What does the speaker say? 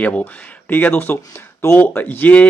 है वो, ठीक है दोस्तों। तो ये।